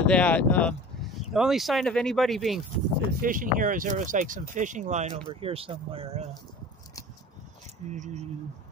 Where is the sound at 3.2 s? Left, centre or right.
Right.